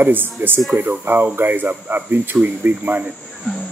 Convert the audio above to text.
That is the secret of how guys have been chewing big money.